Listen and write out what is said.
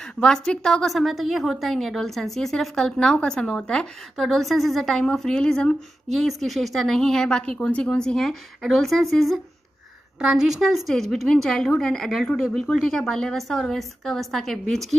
वास्तविकताओं का समय तो ये होता ही नहीं एडोलसेंस, ये सिर्फ कल्पनाओं का समय होता है। तो adolescence is the time of realism, ये इसकी विशेषता नहीं है। बाकी कौन सी कौन सी है? Adolescence is transitional stage between childhood and adulthood, ये बिल्कुल ठीक है, बाल्यावस्था और वयस्कावस्था के बीच की।